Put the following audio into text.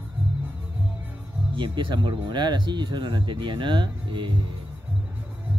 Y empieza a murmurar así, y yo no entendía nada.